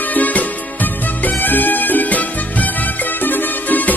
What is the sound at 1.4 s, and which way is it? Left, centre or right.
Music, left.